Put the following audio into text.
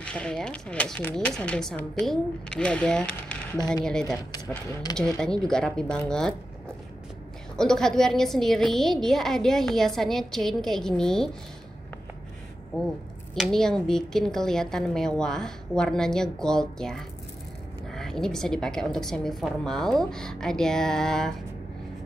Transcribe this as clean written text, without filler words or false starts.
Ya, sampai sini, samping-samping dia ada bahannya leather seperti ini. Jahitannya juga rapi banget. Untuk hardware-nya sendiri dia ada hiasannya chain kayak gini. Oh, ini yang bikin kelihatan mewah, warnanya gold ya. Nah, ini bisa dipakai untuk semi formal. Ada.